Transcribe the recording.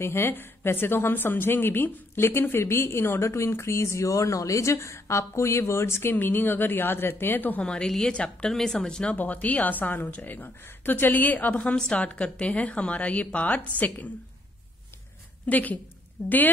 हैं। वैसे तो हम समझेंगे भी, लेकिन फिर भी in order to increase your knowledge आपको ये वर्ड्स के मीनिंग अगर याद रहते हैं तो हमारे लिए चैप्टर में समझना बहुत ही आसान हो जाएगा। तो चलिए अब हम स्टार्ट करते हैं हमारा ये पार्ट सेकंड। देखिए, देयर।